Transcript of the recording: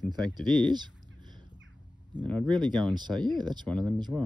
In fact it is. And I'd really go and say, yeah, that's one of them as well.